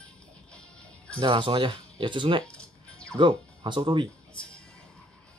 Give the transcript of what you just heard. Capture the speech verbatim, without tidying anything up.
Udah langsung aja. Yoshitsune. Go, Hasotobi.